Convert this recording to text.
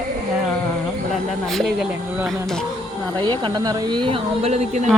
ഇവിടെ എല്ലാം നല്ല ഇതല്ലേ. ഞങ്ങളിവിടെ വന്ന് കണ്ടോ, നിറയെ കണ്ട നിറയെ ആമ്പലം നിൽക്കുന്ന.